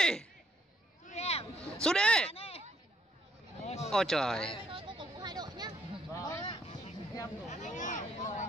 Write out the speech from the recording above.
Sút đi. Ôi trời.